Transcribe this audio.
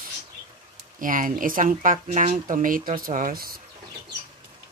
Yan, isang pack ng tomato sauce.